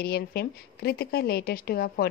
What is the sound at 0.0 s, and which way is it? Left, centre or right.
Speech, left.